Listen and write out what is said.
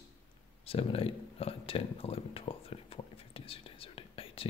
7, 8, 9, 10, 11, 12, 13, 14, 15, 16, 17, 18.